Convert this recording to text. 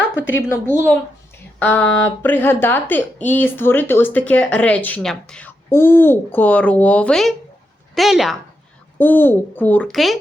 Потрібно було пригадати і створити ось таке речення. У корови теля, у курки.